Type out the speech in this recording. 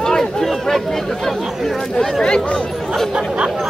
Purebred Scottish.